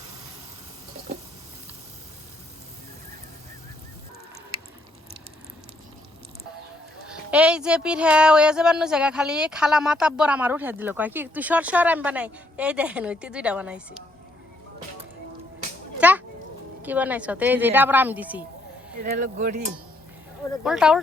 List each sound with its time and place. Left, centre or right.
7.1 s speech: centre
16.0 s a sound: centre
16.8 s speech: centre
19.0 s speech: right
20.7 s speech: centre